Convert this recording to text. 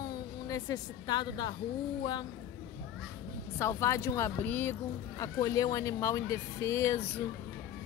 Um necessitado da rua, salvar de um abrigo, acolher um animal indefeso.